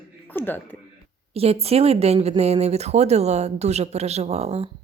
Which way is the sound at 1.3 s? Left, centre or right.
Right.